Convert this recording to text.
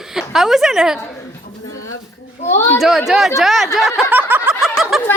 આવું છે ને? જો જો જો જો.